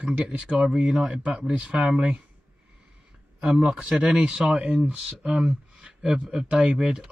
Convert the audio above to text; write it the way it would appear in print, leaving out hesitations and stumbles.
Can get this guy reunited back with his family. Like I said, any sightings of David,